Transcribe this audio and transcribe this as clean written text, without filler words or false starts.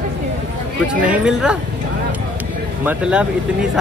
कुछ नहीं मिल रहा, मतलब इतनी।